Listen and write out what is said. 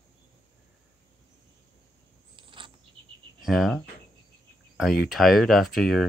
Yeah? Are you tired after your